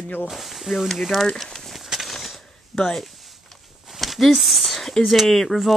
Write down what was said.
You'll ruin your dart. But this is a